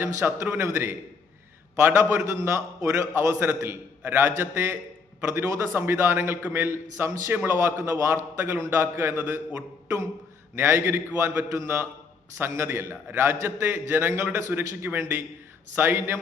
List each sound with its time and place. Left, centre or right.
0.0 s a man's voice: right
10.5 s a man's voice: right